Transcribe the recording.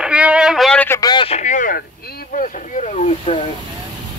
Spirit, what is the bad spirit? Evil spirit, we say.